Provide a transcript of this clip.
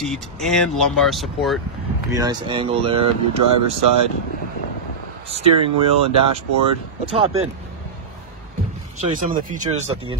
Seat and lumbar support. Give you a nice angle there of your driver's side. Steering wheel and dashboard. Let's hop in. Show you some of the features that the